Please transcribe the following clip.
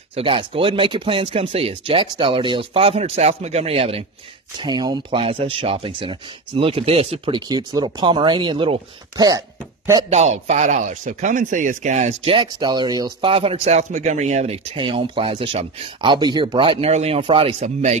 So, guys, go ahead and make your plans. Come see us. Jack's Dollar Deals, 500 South Montgomery Avenue, Town Plaza Shopping Center. So look at this. It's pretty cute. It's a little Pomeranian little pet dog, $5. So come and see us, guys. Jack's Dollar Deals, 500 South Montgomery Avenue, Town Plaza Shopping. I'll be here bright and early on Friday, so make